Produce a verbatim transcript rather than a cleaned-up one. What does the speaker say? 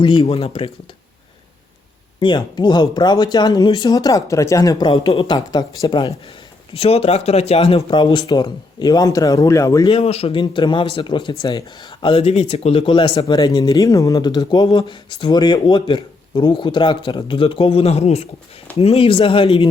Вліво, наприклад. Ні, плуга вправо тягне, ну і всього трактора тягне вправо. То, отак, так, все правильно. Всього трактора тягне в праву сторону. І вам треба руля вліво, щоб він тримався трохи цей. Але дивіться, коли колеса передні нерівно, воно додатково створює опір руху трактора, додаткову нагрузку. Ну і взагалі він.